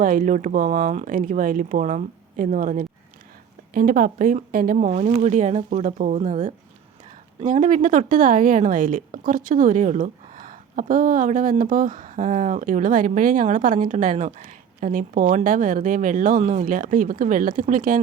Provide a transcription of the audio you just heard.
വയലിലോട്ട് പോവാം, എനിക്ക് വയലിൽ പോകണം എന്ന് പറഞ്ഞിട്ട് എന്റെ പപ്പയും എന്റെ മോനും കൂടിയാണ് കൂടെ പോകുന്നത്. ഞങ്ങളുടെ വീടിന്റെ തൊട്ട് താഴെയാണ് വയൽ, കുറച്ച് ദൂരമേ ഉള്ളൂ. അപ്പോൾ അവിടെ വന്നപ്പോൾ ഇവൾ വരുമ്പോഴേ ഞങ്ങൾ പറഞ്ഞിട്ടുണ്ടായിരുന്നു, നീ പോണ്ട, വെറുതെ വെള്ളമൊന്നുമില്ല. അപ്പോൾ ഇവൾക്ക് വെള്ളത്തിൽ കുളിക്കാൻ.